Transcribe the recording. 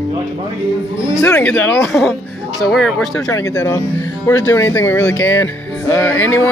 Still didn't get that off. So we're still trying to get that off. We're just doing anything we really can. Anyone.